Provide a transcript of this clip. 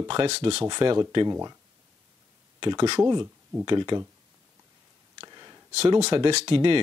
Presse de s'en faire témoin. Quelque chose ou quelqu'un? Selon sa destinée.